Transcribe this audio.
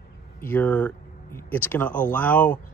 It's going to allow